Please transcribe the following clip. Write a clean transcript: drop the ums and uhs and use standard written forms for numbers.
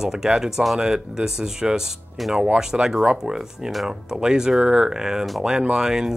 All the gadgets on it. This is just, you know, a watch that I grew up with, you know, the laser and the landmines.